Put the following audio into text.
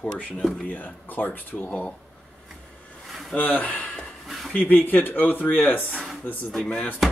Portion of the Clark's Tool Haul. PPE Kit 03S. This is the master.